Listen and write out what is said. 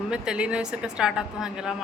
ಒಮ್ಮೆ ತಲೆ ನೋಯ್ಸಕ್ಕೆ ಸ್ಟಾರ್ಟ್ ಆಗ್ತದೆ ಹಾಗೆಲ್ಲ.